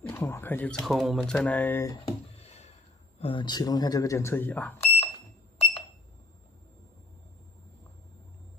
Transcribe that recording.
开机之后，我们再来，启动一下这个检测仪啊。